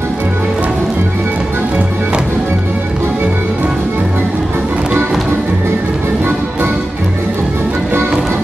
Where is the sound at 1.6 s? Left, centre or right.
Right.